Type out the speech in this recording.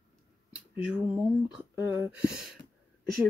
Je vous montre. J'ai